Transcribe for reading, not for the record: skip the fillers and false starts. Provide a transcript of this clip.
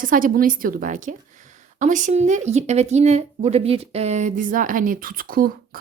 Sadece bunu istiyordu belki. Ama şimdi evet, yine burada bir desire, hani tutku.